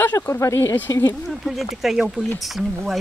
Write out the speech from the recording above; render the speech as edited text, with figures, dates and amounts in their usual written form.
Теж курварія чи ні? Ну, політика, я в політиці не буваю.